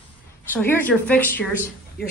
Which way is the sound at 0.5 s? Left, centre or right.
Centre.